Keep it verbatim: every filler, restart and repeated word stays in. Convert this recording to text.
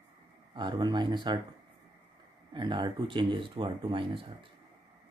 R one minus R two and R two changes to R two minus R three.